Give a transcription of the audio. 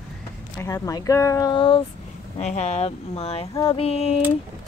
I have my girls. I have my hubby.